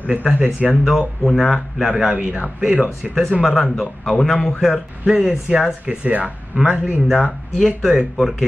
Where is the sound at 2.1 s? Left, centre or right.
Right.